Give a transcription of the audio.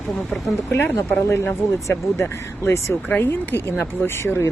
Перпендикулярно паралельна вулиця буде Лесі Українки і на площі Ринок.